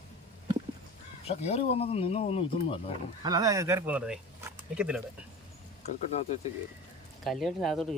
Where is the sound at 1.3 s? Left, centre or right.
Left.